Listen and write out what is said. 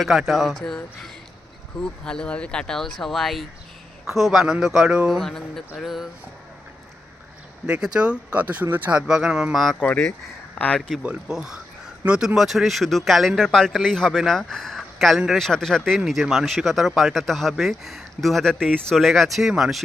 কাটাও। বছর খুব ভালোভাবে কাটাও সবাই। খুব আনন্দ করো। খুব আনন্দ করো। দেখেছো কত সুন্দর ছাদ বাগান আমার মা করে। আর কি বলবো, নতুন বছরে শুধু ক্যালেন্ডার পাল্টালেই হবে না, ক্যালেন্ডারের সাথে সাথে নিজের মানসিকতারও পাল্টাতে হবে। 2023 চলে গেছে, মানসিক।